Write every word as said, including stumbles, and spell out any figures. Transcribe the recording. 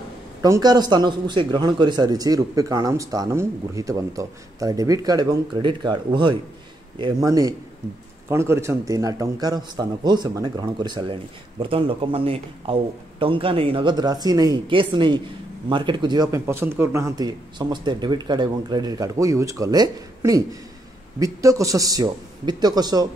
ଟଙ୍କାର ସ୍ଥାନକୁ ସେ ଗ୍ରହଣ କରିସାରିଛି। ରୂପ୍ୟକାଣାಂ ସ୍ଥାନಂ ଗୃହୀତବନ୍ତ। ତାହେଲେ ଡେବିଟ୍ କାର୍ଡ଼ ଏବଂ କ୍ରେଡ଼ିଟ୍ କାର୍ଡ଼ ଉଭୟ ଏମାନେ କ'ଣ କରିଛନ୍ତି ନା ଟଙ୍କାର ସ୍ଥାନକୁ ସେମାନେ ଗ୍ରହଣ କରିସାରିଲେଣି। ବର୍ତ୍ତମାନ ଲୋକମାନେ ଆଉ ଟଙ୍କା ନେଇ, ନଗଦ ରାଶି ନେଇ, କ୍ୟାସ୍ ନେଇ ମାର୍କେଟକୁ ଯିବା ପାଇଁ ପସନ୍ଦ କରୁନାହାନ୍ତି। ସମସ୍ତେ ଡେବିଟ୍ କାର୍ଡ଼ ଏବଂ କ୍ରେଡ଼ିଟ୍ କାର୍ଡ଼କୁ ୟୁଜ୍ କଲେଣି। ବିତ୍ତକୋଷସ୍ୟ, ବିତ୍ତକୋଷ।